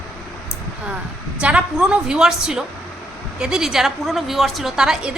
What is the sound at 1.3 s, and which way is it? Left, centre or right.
A woman's voice, centre.